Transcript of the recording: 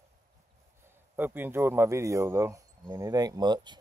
Hope you enjoyed my video, though. I mean, it ain't much.